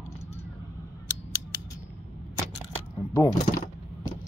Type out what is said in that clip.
And boom.